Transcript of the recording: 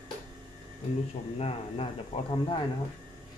ท่านผู้ชมน่าจะพอทำได้นะครับ